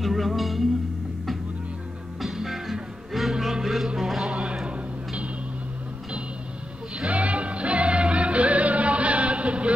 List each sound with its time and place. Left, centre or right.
0.0 s music: centre
2.2 s music: centre
4.3 s music: right
7.1 s music: right